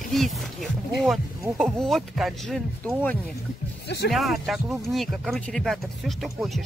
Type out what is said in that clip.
Виски, вот, водка, джин-тоник, мята, клубника. Короче, ребята, все, что хочешь.